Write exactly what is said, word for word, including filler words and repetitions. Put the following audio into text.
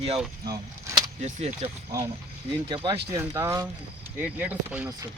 ఈ ఆవు అవును. Jersey HF. అవును. దీని కెపాసిటీ ఎంత? ఎయిట్ లీటర్స్ పైన వస్తుంది.